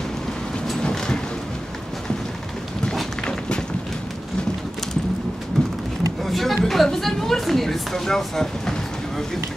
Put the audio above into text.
Ну, Что такое? Вы замерзли? Представлялся співробітник.